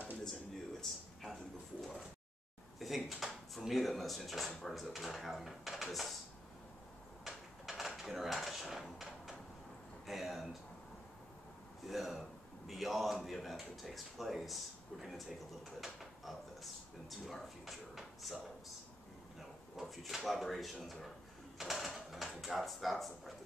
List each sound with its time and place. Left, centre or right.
0.2 s a sound: centre
2.8 s speech: centre
7.2 s drawer open or close: centre
10.0 s a sound: centre
11.9 s a man's voice: centre
15.8 s a sound: centre
17.1 s speech: centre
19.8 s speech: centre
21.5 s mechanisms: centre
22.4 s speech: centre